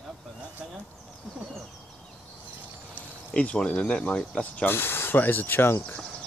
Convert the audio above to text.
He just wanted in the net, mate. That's a chunk. That is a chunk.